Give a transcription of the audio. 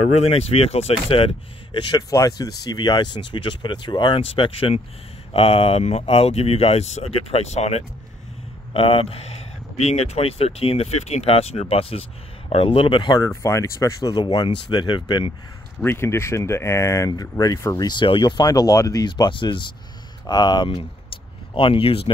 A really nice vehicle, as I said. It should fly through the CVI since we just put it through our inspection. I'll give you guys a good price on it. Being a 2013, the 15 passenger buses are a little bit harder to find, especially the ones that have been reconditioned and ready for resale. You'll find a lot of these buses on